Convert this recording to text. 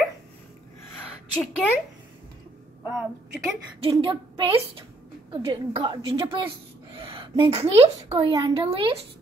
Chicken, ginger paste, mint leaves, coriander leaves.